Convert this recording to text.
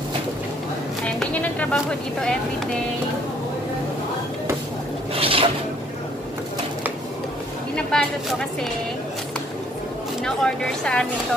Ayan, ganyan ang trabaho dito everyday. Binabalot ko kasi ino-order sa amin to.